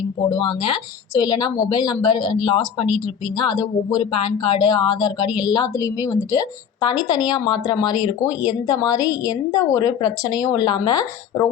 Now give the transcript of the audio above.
போடுவாங்க. ஸோ இல்லைனா mobile number loss பண்ணிகிட்டு இருப்பீங்க. அதை ஒவ்வொரு pan card, Aadhaar card எல்லாத்துலேயுமே வந்துட்டு தனித்தனியாக மாற்றுற மாதிரி இருக்கும். எந்த மாதிரி எந்த ஒரு பிரச்சனையும் இல்லாமல்.